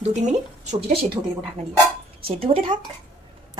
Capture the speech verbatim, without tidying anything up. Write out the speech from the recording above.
দু তিন মিনিট সবজিটা সেদ্ধ হতে দেবো ঢাকনা দিয়ে, সেদ্ধ হতে থাক।